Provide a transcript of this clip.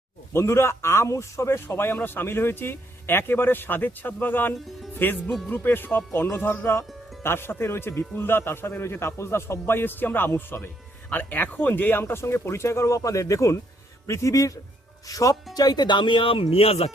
বন্ধুরা, আম উৎসবে সবাই আমরা সামিল হয়েছি। একেবারে স্বাদের ছাদ বাগান ফেসবুক গ্রুপের সব কর্ণধাররা, তার সাথে রয়েছে বিপুলদা, তার সাথে রয়েছে তাপসদা, সবাই এসেছি আমরা আম উৎসবে। আর এখন যেই আমটার সঙ্গে পরিচয় করবো আপনাদের, দেখুন পৃথিবীর সবচাইতে দামি আম মিয়াজাকি।